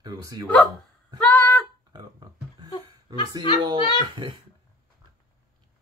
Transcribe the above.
And we will see you all. I don't know. We will see you all.